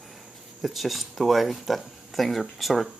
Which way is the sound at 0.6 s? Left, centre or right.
Centre.